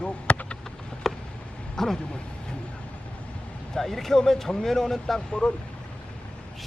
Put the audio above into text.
안아주면 됩니다. 자, 이렇게 오면 정면에 오는 땅볼은.